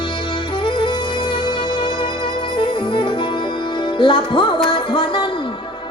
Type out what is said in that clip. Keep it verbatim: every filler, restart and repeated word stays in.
ละเพราะว่าเท่านั้น